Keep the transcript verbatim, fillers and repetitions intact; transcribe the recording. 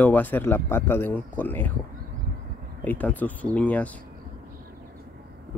Va a ser la pata de un conejo. Ahí están sus uñas.